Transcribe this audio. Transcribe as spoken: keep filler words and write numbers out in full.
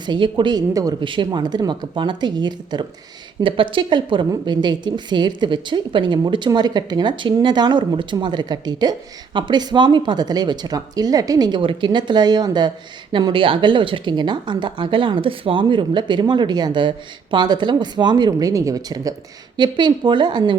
செய்யக்கூடிய இந்த ஒரு விஷயமானது நமக்கு பணத்தை ஈர்த்து தரும். இந்த பச்சை கற்பூரமும் வெந்தயத்தையும் சேர்த்து வச்சு இப்போ நீங்கள் முடிச்ச மாதிரி கட்டுறீங்கன்னா சின்னதான ஒரு முடிச்ச மாதிரி கட்டிட்டு அப்படியே சுவாமி பாதத்திலே வச்சிடலாம். இல்லாட்டி நீங்கள் ஒரு கிண்ணத்துலையோ அந்த நம்முடைய அகலில் வச்சுருக்கீங்கன்னா அந்த அகலானது சுவாமி ரூமில் பெருமாளுடைய அந்த பாதத்தில் உங்கள் சுவாமி ரூம்லேயே நீங்கள் வச்சுருங்க. எப்பயும் போல் அந்த.